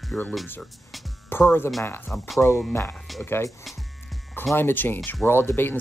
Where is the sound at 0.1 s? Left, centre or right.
Left.